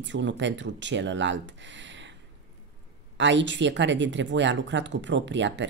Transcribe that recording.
Unul pentru celălalt. Aici fiecare dintre voi a lucrat cu propria